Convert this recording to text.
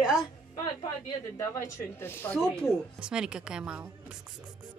А? Пообедать, давай что-нибудь. Супу. Смотри, какая мама.